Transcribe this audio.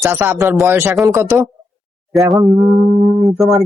চাচা, আপনার বয়স এখন কত? এখন তোমার।